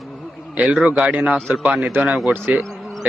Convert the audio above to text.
ಎಲ್ಲರೂ ಗಾಡಿನ ಸ್ವಲ್ಪ ನಿಧಾನವಾಗಿ ಓಡಿಸಿ.